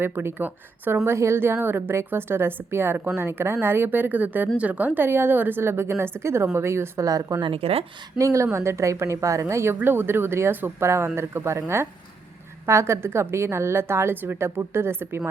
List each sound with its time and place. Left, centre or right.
0.0 s a woman's voice: right
7.1 s a woman's voice: right